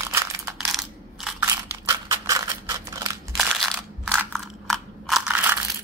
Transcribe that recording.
(no speech)